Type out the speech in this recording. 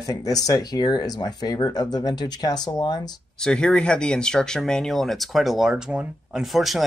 I think this set here is my favorite of the Vintage Castle lines. So here we have the instruction manual, and it's quite a large one. Unfortunately,